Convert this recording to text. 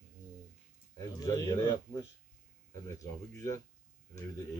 Hem güzel yere yapmış. Hem etrafı güzel. Hem evde.